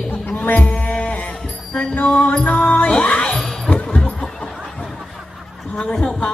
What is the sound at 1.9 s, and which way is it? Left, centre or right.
Music, left.